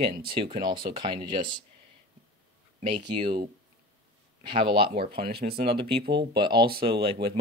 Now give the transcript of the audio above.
Too can also kind of just make you have a lot more punishments than other people, but also, like, with